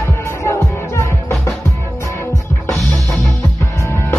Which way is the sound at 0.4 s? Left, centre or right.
Left.